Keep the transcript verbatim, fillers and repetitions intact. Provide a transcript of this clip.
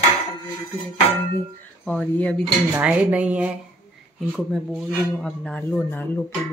ये रोटी लेके जाएंगे। और ये अभी तक नहाए नहीं है, इनको मैं बोल रही हूँ आप नहा लो नहा लो, पर।